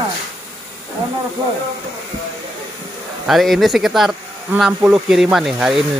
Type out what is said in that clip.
Hari ini sekitar 60 kiriman nih hari ini.